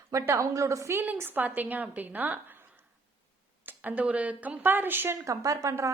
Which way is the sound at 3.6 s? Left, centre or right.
Right.